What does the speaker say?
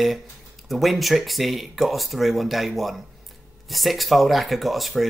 The Witrixie got us through on day one. The six-fold Akka got us through.